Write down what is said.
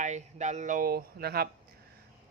ดันโลนะครับ